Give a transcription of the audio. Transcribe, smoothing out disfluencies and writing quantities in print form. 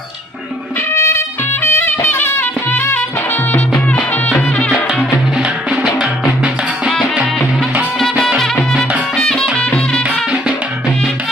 (no speech)